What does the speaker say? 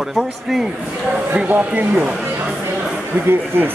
First thing we walk in here, we get this.